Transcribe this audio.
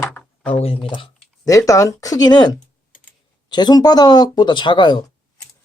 나오게 됩니다. 네, 일단 크기는 제 손바닥보다 작아요.